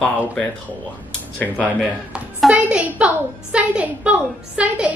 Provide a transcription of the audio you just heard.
包 battle 啊！懲罰係咩？洗地布，洗地布，洗地。